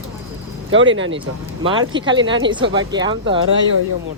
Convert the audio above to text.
કેવડી નાની છો? મારથી ખાલી નાની છો, બાકી આમ તો હરાયો યો મોટો.